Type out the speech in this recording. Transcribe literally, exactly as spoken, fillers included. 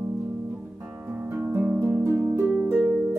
(no speech)